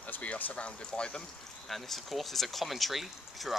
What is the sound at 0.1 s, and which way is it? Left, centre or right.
Speech, left.